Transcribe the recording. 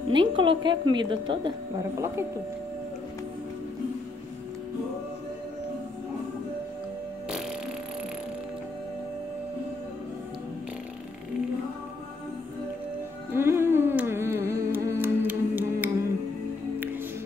Nem coloquei a comida toda, agora eu coloquei tudo.